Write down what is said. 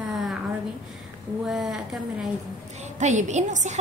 عربي وأكمل عادي. طيب إيه النصيحة؟